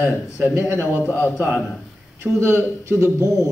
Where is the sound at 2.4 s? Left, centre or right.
Right.